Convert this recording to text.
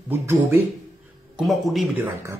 Bu jubi kuma ku dibi di ranka.